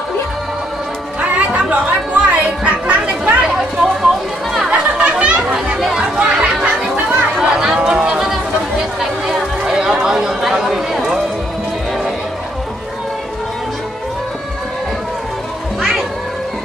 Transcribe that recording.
ហើយ តាមរកឲ្យពួកឯងខ្លាំងខ្លាំងតិចបាទ។ កូនកូននេះណា។ ហើយអត់ឲ្យខ្ញុំ។